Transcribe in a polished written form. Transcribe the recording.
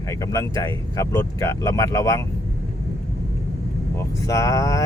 ให้กำลังใจขับรถกะระมัดระวัง ออกซ้า